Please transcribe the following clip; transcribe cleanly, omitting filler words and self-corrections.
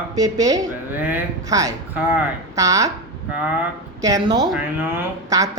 পেঁপে পেঁপে খায়। খায়। কাক কাক কেন কেন কাকা।